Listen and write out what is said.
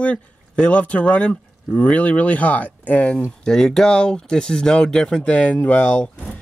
They love to run them really, really hot. And there you go. This is no different than, well,